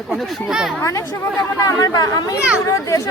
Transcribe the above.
অনেক শুভকামনা। অনেক শুভকামনা। আমি পুরো দেশ।